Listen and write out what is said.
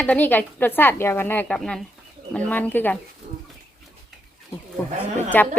ตัวนี้กับรสชาติเดียวกันได้กับนั่น มันคือกัน ไปจับ